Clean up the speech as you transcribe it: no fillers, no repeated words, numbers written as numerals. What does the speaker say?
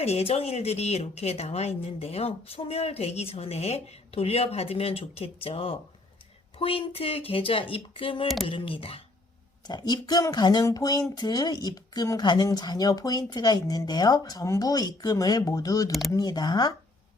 예정일들이 이렇게 나와 있는데요. 소멸되기 전에 돌려받으면 좋겠죠. 포인트 계좌 입금을 누릅니다. 자, 입금 가능 포인트, 입금 가능 잔여 포인트가 있는데요. 전부 입금을 모두 누릅니다.